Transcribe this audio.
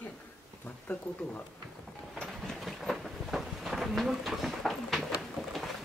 全く音が。